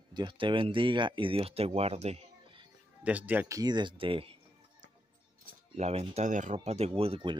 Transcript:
Dios te bendiga y Dios te guarde. Desde aquí, desde la venta de ropa de Goodwill.